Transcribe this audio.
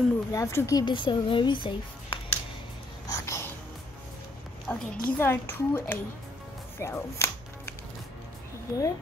Removed. I have to keep this cell very safe. Okay, these are 2A cells. Here.